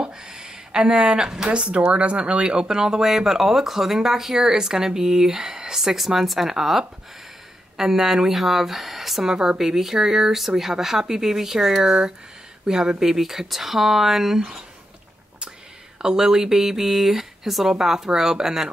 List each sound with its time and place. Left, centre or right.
0.0 s a sound: centre
1.7 s speech: right; by 9.3 s centre
9.3 s speech: centre
16.0 s speech: centre